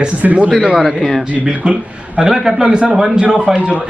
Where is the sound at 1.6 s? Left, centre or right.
Centre.